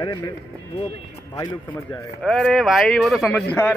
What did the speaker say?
अरे वो भाई लोग समझ जाएगा। अरे भाई वो तो समझदार।